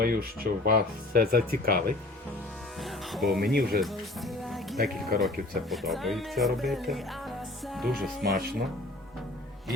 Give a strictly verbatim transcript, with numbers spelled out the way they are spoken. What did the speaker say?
Що вас це зацікавить, бо мені вже декілька років це подобається робити. Дуже смачно.